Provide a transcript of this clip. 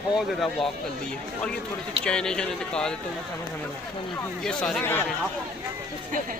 बहुत ज़्यादा वॉक कर ली है। और ये थोड़ी सी चाइना शाइना दिखा देता हूँ, ये सारे हैं।